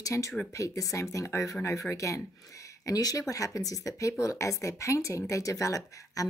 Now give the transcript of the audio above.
Tend to repeat the same thing over and over again. And usually what happens is that people, as they're painting, they develop a